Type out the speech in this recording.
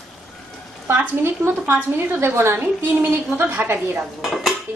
5 minute মতো, 5 মিনিটও দেবো না আমি, 3 মিনিট মতো ঢাকা দিয়ে রাখবো।